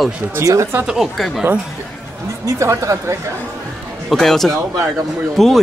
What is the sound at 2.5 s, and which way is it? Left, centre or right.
Speech, right.